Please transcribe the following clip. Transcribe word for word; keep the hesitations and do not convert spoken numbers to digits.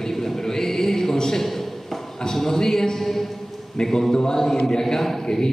Película, pero es, es el concepto. Hace unos días me contó alguien de acá que vino.